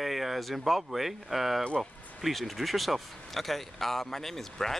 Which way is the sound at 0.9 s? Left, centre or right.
Centre.